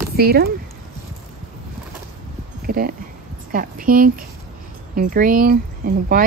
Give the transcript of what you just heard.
Sedum. Look at it. It's got pink and green and white.